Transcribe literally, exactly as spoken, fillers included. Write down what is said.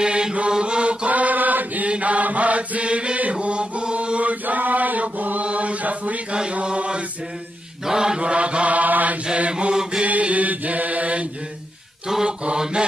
N'ubukoroni n'amatsi ibihugu byayogoje Afurika yose, none uraganje mu bwigenge tukome.